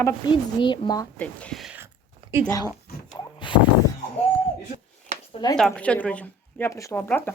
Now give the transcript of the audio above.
Треба підзнімати. Ідемо. Так, все, друзі. Я прийшла обратно.